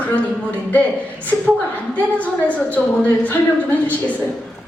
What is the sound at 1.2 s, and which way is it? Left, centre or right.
A woman's voice, left.